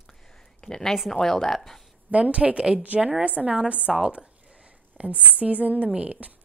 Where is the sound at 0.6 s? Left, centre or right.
Centre.